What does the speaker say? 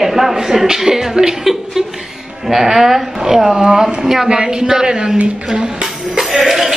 Nej, ja. Jag vaknade. Redan nycklarna.